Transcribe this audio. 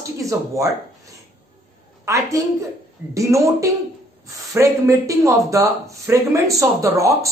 Is a word, I think, denoting fragmenting of the fragments of the rocks.